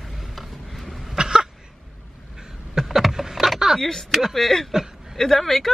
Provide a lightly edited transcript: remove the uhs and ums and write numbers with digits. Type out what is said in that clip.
You're stupid. Is that makeup?